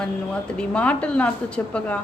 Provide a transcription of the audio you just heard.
అతడి మాటలు నాతో చెప్పగా.